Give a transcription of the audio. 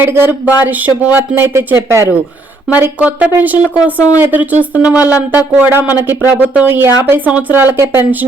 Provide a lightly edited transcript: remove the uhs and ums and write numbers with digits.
గారు భారీ శుభవార్తనైతే చెప్పారు. మరి కొత్త పెన్షన్ల కోసం ఎదురు చూస్తున్న వాళ్ళంతా కూడా మనకి ప్రభుత్వం 50 సంవత్సరాలకే పెన్షన్.